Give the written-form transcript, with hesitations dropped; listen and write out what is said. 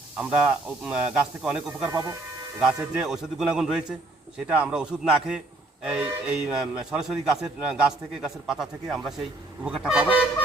আমরা গাছ থেকে অনেক উপকার পাবো। গাছের যে ঔষধি গুণাগুণ রয়েছে সেটা আমরা ওষুধ না খেয়ে এই সরাসরি গাছ থেকে, গাছের পাতা থেকে আমরা সেই উপকারটা পাবো।